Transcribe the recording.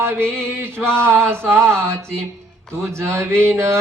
विश्वासाची तुझ विन.